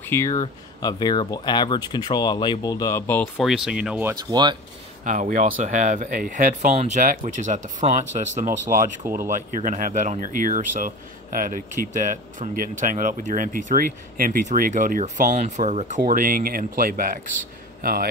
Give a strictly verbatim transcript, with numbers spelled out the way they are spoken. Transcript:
Here, a variable average control. I labeled uh, both for you so you know what's what. Uh, we also have a headphone jack, which is at the front, so that's the most logical to, like, you're gonna have that on your ear, so uh, to keep that from getting tangled up with your M P three. M P three will go to your phone for recording and playbacks. Uh,